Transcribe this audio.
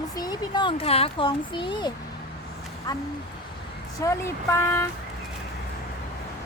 ฟรีพี่น้องค่ะของฟรี อัน เชอรี่ป่า